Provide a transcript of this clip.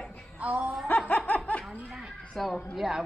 อ๋ออ๋อนี่ได้ So yeah.